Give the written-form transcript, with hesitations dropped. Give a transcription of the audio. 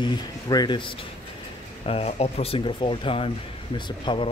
The greatest opera singer of all time, Mr. Pavarotti.